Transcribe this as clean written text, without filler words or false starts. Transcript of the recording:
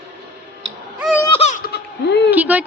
কি করছিস?